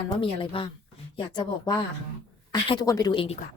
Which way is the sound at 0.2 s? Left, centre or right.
Left.